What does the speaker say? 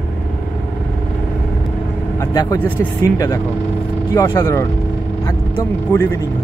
আর দেখো জাস্ট এই সিনটা দেখো কি অসাধারণ, একদম গুড ইভিনিং।